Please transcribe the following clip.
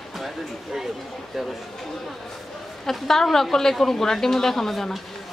এত তাড়াহুড়া করলে কোনো ঘোড়ার ডিমও দেখানো যায় না।